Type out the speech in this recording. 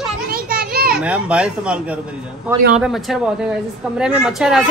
मैं मोबाइल इस्तेमाल कर रहा हूँ मेरी जान। और यहाँ पे मच्छर बहुत है गाइस, इस कमरे में मच्छर ऐसे।